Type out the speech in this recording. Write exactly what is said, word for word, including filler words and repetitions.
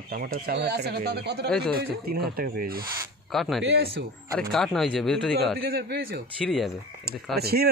Tomato চার হাজার টাকা পেয়েছি। এই তো এই তো। তিন হাজার টাকা পেয়েছি। কাট না এটা। পেয়েছো? আরে কাট না, হয়ে যাবে, এটা দিয়ে কাট, ছিঁড়ে যাবে এটা কাট। ছিঁড়বে।